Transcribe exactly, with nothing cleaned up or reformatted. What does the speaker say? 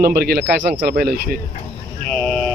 Number गेला, काय सांगचाल बैलाविषयी? अं,